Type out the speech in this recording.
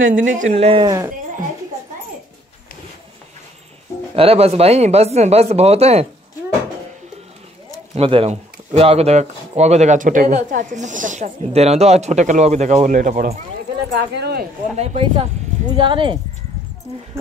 अंजनी चुन ले। अरे बस भाई बस बस बहुत है, मैं दे रहा हूँ। आगो देखा, आगो देखा छोटे को दे रहा हूँ तो आज छोटे कलवा को देखा, वो लेटा पड़ो। कौन नहीं पैसा पूजा ने।